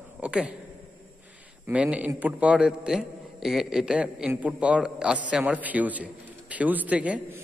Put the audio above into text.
ওকে, main input পাওয়ারেতে এটা input পাওয়ার আসছে আমার ফিউজে, ফিউজ থেকে।